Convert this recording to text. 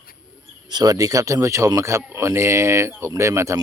สวัสดีครับท่านผู้ชมนะครับ วันนี้ผมได้มาทำ